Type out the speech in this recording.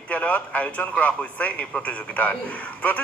বিদ্যালয়ত আয়োজন কৰা হৈছে এই প্ৰতিযোগিতাৰ।